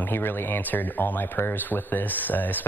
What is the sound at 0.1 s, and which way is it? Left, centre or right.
Speech, left.